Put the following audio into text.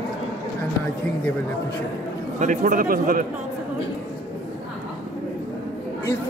And I think they will appreciate it. Sir, एक छोटा सा क्वेश्चन सर। इस।